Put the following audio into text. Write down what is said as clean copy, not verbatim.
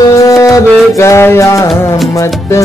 कयामत।